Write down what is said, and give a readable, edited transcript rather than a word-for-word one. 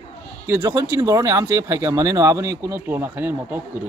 Kintu jokhon chini borokni amchai phaikha mane no aboni kuno tulona khainani moto kwrwi.